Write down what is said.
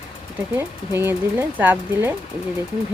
এটাকে ভেঙে দিলে, চাপ দিলে এই যে দেখুন।